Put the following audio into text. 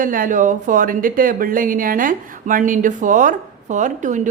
അല്ലല്ലോ. ഫോറിന്റെ ടേബിളിൽ എങ്ങനെയാണ്? 1 into 4 4, 2 into.